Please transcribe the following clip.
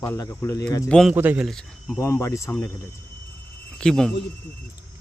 পাল্লাকে খুলে নিয়ে গেছে। বোম কোথায় ফেলেছে? বম বাড়ির সামনে ফেলেছে। কি বোম?